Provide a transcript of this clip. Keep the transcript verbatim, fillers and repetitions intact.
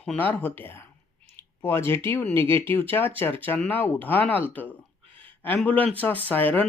होणार होत्या. पॉझिटिव्ह निगेटिव्हच्या चर्चांना उधाण आलतं. ॲम्ब्युलन्सचा सायरन.